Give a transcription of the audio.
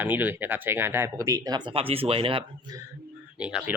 ามนี้เลยนะครับ ใช้งานได้ปกตินะครับ สภาพสวยๆนะครับ นี่ครับพี่น้อง